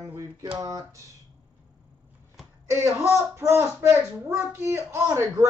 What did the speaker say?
We've got a Hot Prospects rookie autograph.